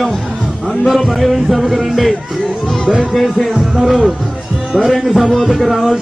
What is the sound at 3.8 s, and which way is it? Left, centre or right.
Music, centre.